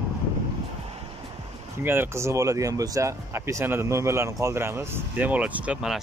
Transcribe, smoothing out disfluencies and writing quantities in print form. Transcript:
Kimgadir qiziq bo'ladigan bo'lsa, описаниеda nomerlarni qoldiramiz. Bemalol chiqib mana.